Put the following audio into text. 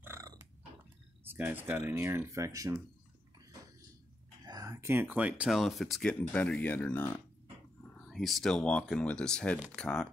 This guy's got an ear infection. I can't quite tell if it's getting better yet or not. He's still walking with his head cocked.